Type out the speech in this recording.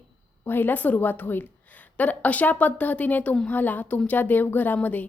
व्हायला सुरुवात होईल. तर अशा पद्धतीने तुम्हाला तुमच्या देवघरामध्ये.